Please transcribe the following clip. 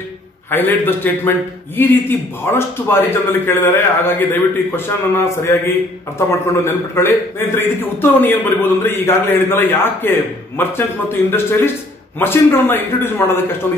Highlight the statement. ಈ ರೀತಿ ಬಹಳಷ್ಟು ಬಾರಿ ಜನರಲ್ಲಿ ಕೇಳಿದ್ದಾರೆ. ಹಾಗಾಗಿ ದಯವಿಟ್ಟು ಈ ಕ್ವಶನ್ ಅನ್ನ ಸರಿಯಾಗಿ ಅರ್ಥ ಮಾಡ್ಕೊಂಡು ನೆನಪಿಟ್ಕೊಳ್ಳಿ ಸ್ನೇಹಿತರೆ. ಇದಕ್ಕೆ ಉತ್ತರವನ್ನು ಏನ್ ಬರಿಬಹುದು ಅಂದ್ರೆ, ಈಗಾಗಲೇ ಹೇಳಿದ್ನಲ್ಲ, ಯಾಕೆ ಮರ್ಚೆಂಟ್ ಮತ್ತು ಇಂಡಸ್ಟ್ರಿಯಲಿಸ್ಟ್ ಮಷಿನ್ ಗಳನ್ನ ಇಂಟ್ರೊಡ್ಯೂಸ್ ಮಾಡೋದಕ್ಕೆ ಅಷ್ಟೊಂದು.